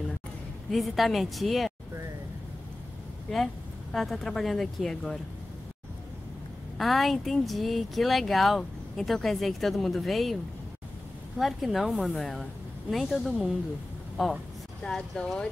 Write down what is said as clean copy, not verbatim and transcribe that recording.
Visitar minha tia? É, ela tá trabalhando aqui agora. Ah, entendi. Que legal. Então quer dizer que todo mundo veio? Claro que não, Manuela. Nem todo mundo. Ó, tá.